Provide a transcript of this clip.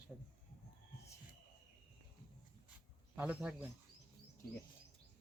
ভালো থাকবেন। ঠিক আছে।